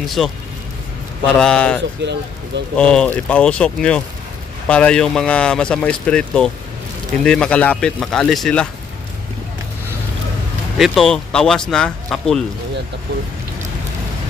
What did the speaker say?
Inso para Usok lang. Oh, ipausok nyo para yung mga masamang espiritu hindi makalapit, makaalis sila. Ito, tawas na tapol. Ayan, tapol.